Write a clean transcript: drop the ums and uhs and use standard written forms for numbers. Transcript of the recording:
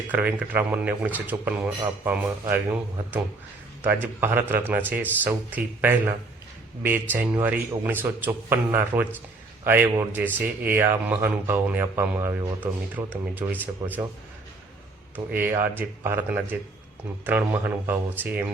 શેખર વેંકટરામનને 1954માં આપવામાં આવ્યું હતું. તો આજે ભારત રત્ન છે, સૌથી પહેલાં 2 જાન્યુઆરી 1954ના રોજ આ એવોર્ડ જે છે એ આ મહાનુભાવોને આપવામાં આવ્યો હતો. મિત્રો, તમે જોઈ શકો છો. તો એ આ જે ભારતના જે ત્રણ મહાનુભાવો છે એમ.